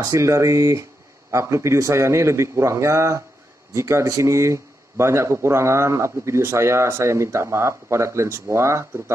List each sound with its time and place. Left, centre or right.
0.0 s a man's voice: right